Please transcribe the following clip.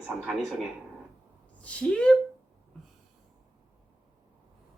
สำคัญที่สุดไง ชิป